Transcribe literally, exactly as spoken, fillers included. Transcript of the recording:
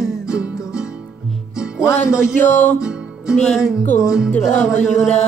Cuando yo me encontraba llorando.